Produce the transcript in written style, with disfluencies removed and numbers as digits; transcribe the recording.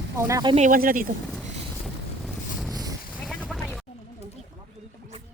Mauna na kayo, may iwan sila dito.